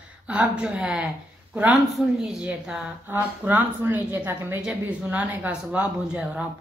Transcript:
आप जो है कुरान सुन लीजिए था, आप कुरान सुन लीजिए ताकि मुझे भी सुनाने का सवाब हो जाए और आप।